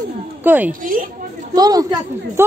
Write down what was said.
কই? তোর।